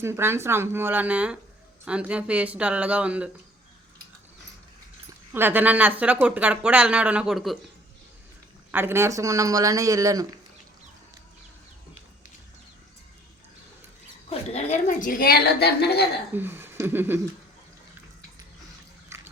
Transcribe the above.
Friends రంప మూలనే, అందుకే face డల్గా ఉంది. లేకపోతే నన్ను అస్సలు కొట్టుకాడకు కూడా వెళ్ళినాడు నా కొడుకు. అడిగి నీరసంగా ఉన్న మూలనే వెళ్ళాను. కొట్టుకాడు గారు మంచిగా వెళ్ళొద్దు అంటున్నాడు కదా.